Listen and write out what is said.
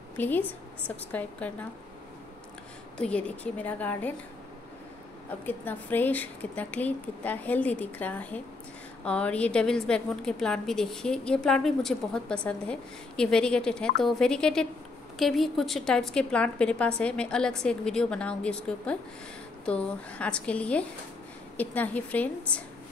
Please subscribe करना। तो ये देखिए मेरा गार्डन अब कितना फ्रेश, कितना क्लीन, कितना हेल्दी दिख रहा है। और ये डेविल्स बैकबोन के प्लांट भी देखिए, ये प्लांट भी मुझे बहुत पसंद है। ये वेरीगेटेड है, तो वेरीगेटेड के भी कुछ टाइप्स के प्लांट मेरे पास है, मैं अलग से एक वीडियो बनाऊंगी उसके ऊपर। तो आज के लिए इतना ही फ्रेंड्स।